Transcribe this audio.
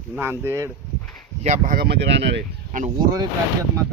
नांदेड या भागामध्ये राहणार आहे. आणि उर्वरित राज्यात मात्र.